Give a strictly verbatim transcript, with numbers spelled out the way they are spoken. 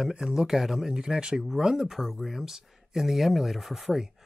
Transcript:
And look at them, and you can actually run the programs in the emulator for free.